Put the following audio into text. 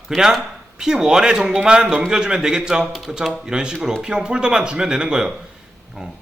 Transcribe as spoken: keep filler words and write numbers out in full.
그냥 피원의 정보만 넘겨주면 되겠죠. 그쵸? 이런 식으로 피원 폴더만 주면 되는 거예요. 어.